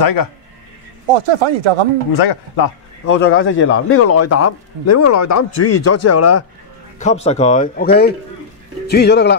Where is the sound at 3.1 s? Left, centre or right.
Left.